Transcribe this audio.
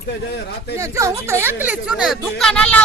ને જો હું તો એકલી જ છું ને દુકાન.